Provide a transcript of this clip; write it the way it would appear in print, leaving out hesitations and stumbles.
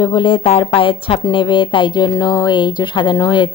বলে তার পায়ের ছাপ নেবে, তাই জন্য এই যে সাজানো হয়েছে।